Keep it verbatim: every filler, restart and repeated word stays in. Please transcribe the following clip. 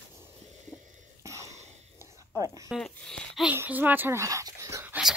Alright. Hey, it's my turn. Let's go.